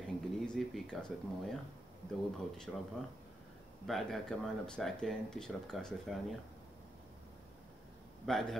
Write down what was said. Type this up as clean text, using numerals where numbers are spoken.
إنجليزي في كاسة موية، تذوبها وتشربها. بعدها كمان بساعتين تشرب كاسة ثانية. بعدها.